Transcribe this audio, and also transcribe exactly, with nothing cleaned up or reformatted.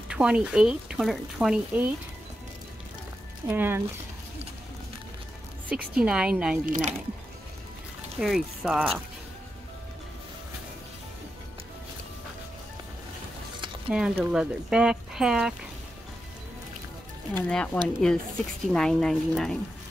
twenty-eight, two hundred twenty-eight, and sixty-nine ninety-nine. Very soft. And a leather backpack. And that one is sixty-nine ninety-nine.